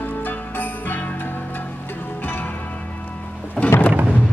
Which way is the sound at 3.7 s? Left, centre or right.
Left.